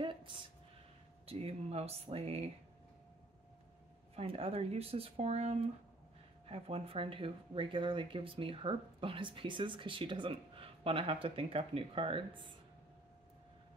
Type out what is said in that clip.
Do you mostly find other uses for them? I have one friend who regularly gives me her bonus pieces because she doesn't want to have to think up new cards.